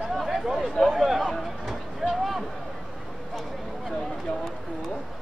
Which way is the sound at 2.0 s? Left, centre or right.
Centre.